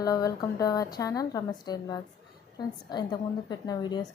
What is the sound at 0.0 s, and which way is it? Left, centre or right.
A woman's voice, centre.